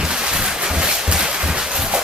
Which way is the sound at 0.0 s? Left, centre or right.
Right.